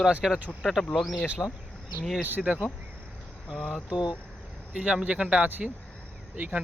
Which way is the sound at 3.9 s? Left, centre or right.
Left.